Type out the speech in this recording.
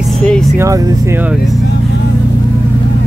6, senhoras e senhores.